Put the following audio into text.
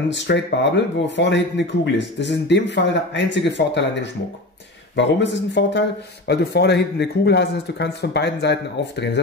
Ein Straight Barbel, wo vorne hinten eine Kugel ist. Das ist in dem Fall der einzige Vorteil an dem Schmuck. Warum ist es ein Vorteil? Weil du vorne hinten eine Kugel hast, das heißt, du kannst von beiden Seiten aufdrehen. Das